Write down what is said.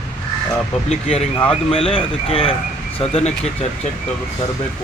Public hearing ಆದಮೇಲೆ ಅದಕ್ಕೆ ಸದನಕ್ಕೆ ಚರ್ಚೆಗೆ ತರಬೇಕು.